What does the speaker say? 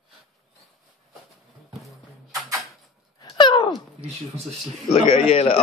Oh. She wants to sleep. Look at her, yeah, like,